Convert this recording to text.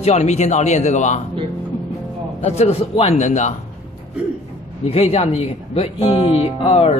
叫你们一天到晚练这个吗？对。那这个是万能的啊，你可以这样，你不一二。